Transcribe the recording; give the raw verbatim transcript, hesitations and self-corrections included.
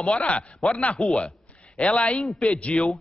Mora, mora na rua. Ela impediu.